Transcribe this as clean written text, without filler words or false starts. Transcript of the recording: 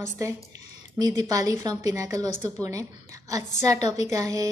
Namaste, me Deepali from pinnacle Vastu, Pune. आजचा topic आहे.